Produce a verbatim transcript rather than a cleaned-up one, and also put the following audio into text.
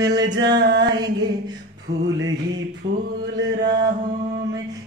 मिल जाएंगे, फूल ही फूल राहों में।